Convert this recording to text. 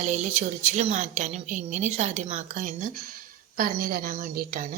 തലയിലെ ചൊറിച്ചിൽ മാറ്റാനും എങ്ങനെ സാധ്യമാക്കാം എന്ന് പറഞ്ഞു തരാൻ വേണ്ടിയിട്ടാണ്.